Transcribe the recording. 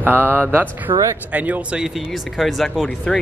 That's correct. And you also, if you use the code ZackBaldy3,